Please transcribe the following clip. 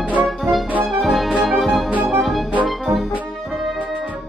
(no speech)